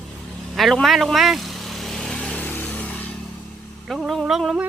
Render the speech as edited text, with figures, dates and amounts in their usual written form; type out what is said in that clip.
อ่ะ ลงมา ลงมา ลง ลง ลง ลงมา